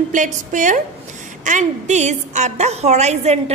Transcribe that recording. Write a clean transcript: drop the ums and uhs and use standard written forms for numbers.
Plates pair, and these are the horizontal.